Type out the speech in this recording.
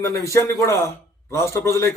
అన్న విషయాన్ని కూడా రాష్ట్ర ప్రజలే.